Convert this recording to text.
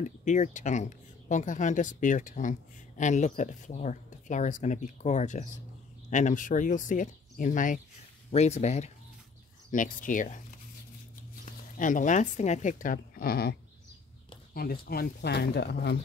Beard tongue, Pocahontas Beardtongue. And look at the flower. The flower is going to be gorgeous. And I'm sure you'll see it in my raised bed next year. And the last thing I picked up on this unplanned